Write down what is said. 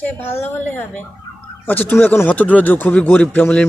সে ভালো হলে হবে। আচ্ছা, তুমি এখন হতদরিদ্র, খুবই গরিব ফ্যামিলির।